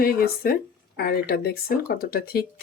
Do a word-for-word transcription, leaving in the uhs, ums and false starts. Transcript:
হয়ে গেছে। আর এটা দেখছেন কতটা ঠিক।